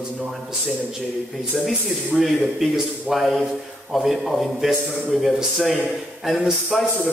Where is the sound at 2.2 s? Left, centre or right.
Centre.